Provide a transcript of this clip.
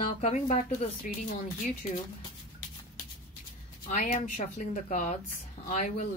Now coming back to this reading on YouTube, I am shuffling the cards. I will